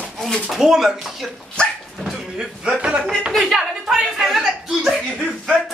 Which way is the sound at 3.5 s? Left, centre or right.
Centre.